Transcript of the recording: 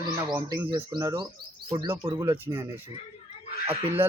నిన్న వామిటింగ్ చేసుకున్నారు, ఫుడ్లో పురుగులు వచ్చినాయి అనేసి. ఆ పిల్లలు.